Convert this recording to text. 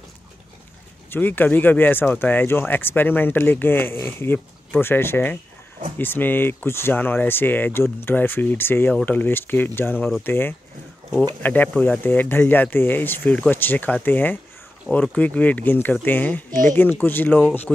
क्योंकि कभी कभी ऐसा होता है जो एक्सपेरिमेंटल एक ये प्रोसेस है, इसमें कुछ जानवर ऐसे हैं जो ड्राई फीड से या होटल वेस्ट के जानवर होते हैं, वो अडेप्ट हो जाते हैं, ढल जाते हैं, इस फीड को अच्छे से खाते हैं और quick weight gain करते हैं। लेकिन कुछ